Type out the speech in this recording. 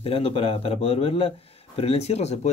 Esperando para poder verla, pero el encierro se puede.